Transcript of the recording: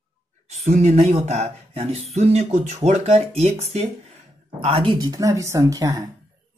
शून्य नहीं होता है, यानी शून्य को छोड़कर एक से आगे जितना भी संख्या है।